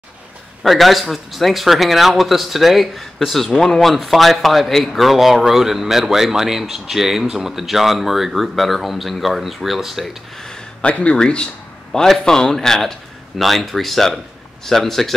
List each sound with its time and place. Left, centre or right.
0.7 s speech: centre
10.8 s speech: left
11.9 s a man's voice: centre